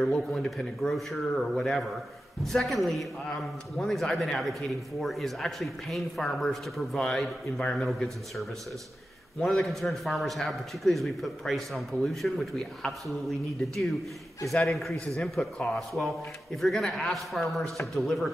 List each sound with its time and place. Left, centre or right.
0.0 s a man's voice: centre
15.4 s a man's voice: centre
15.7 s a man's voice: centre